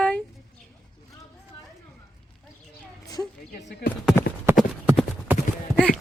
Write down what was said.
Ege sıkı tutun.